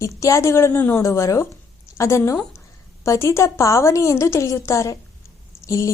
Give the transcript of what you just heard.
ಇತ್ಯಾದಿಗಳನ್ನು ನೋಡುವರೋ ಅದನ್ನು ಪತಿತ ಪಾವನಿ ಎಂದು ತಿಳಿಯುತ್ತಾರೆ. ಇಲ್ಲಿ.